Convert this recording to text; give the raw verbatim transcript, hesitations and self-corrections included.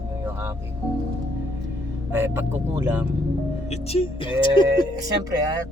Yung aking eh, pagkukulang. Itchy. Eh, siyempre, ah,